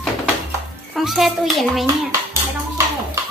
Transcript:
ต้องแช่ตู้เย็นไหมเนี่ย ไม่ต้องแช่